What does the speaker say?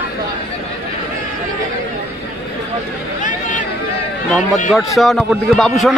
Mohammad Godson, অপরদিকে বাবুসোনা।